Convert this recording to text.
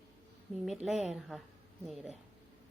มีเม็ดแร่นะคะ นี่เลย